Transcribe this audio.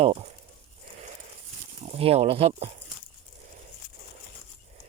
เหี่ยวแล้วครับ